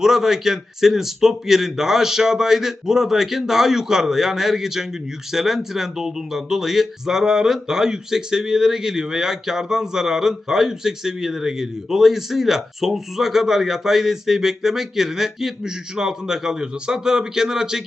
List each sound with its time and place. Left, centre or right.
0.0 s speech: centre